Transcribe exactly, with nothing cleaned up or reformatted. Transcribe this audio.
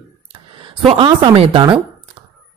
So ആ സമയത്താണ്.